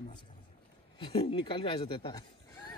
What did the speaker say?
निकालिरहेछ त यता।